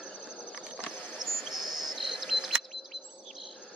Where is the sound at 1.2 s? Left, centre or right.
Centre.